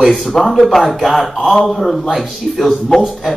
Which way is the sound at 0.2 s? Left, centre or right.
Centre.